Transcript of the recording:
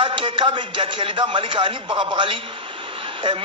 Kɛ k'a bɛ jatigɛli da Mali kan ani bagabagali.